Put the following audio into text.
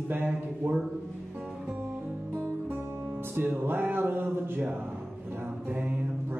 Back at work. I'm still out of a job, but I'm damn proud.